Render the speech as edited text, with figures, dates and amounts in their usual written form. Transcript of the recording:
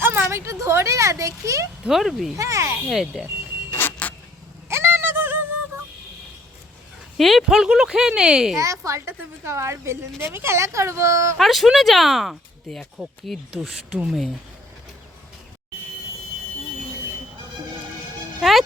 আমি একটু ধরি না দেখি। ধরবি? হ্যাঁ। এই দেখ। এ না না, ধরো, ধরো, ধরো। এই ফলগুলো খেয়ে নে। হ্যাঁ, ফলটা তুমি খাও, আর বেলুন দিয়ে আমি খেলা করবো। আর শুনে যা, দেখো কি দুষ্টু মেয়ে। এই।